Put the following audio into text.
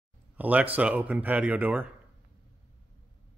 Alexa, open patio door.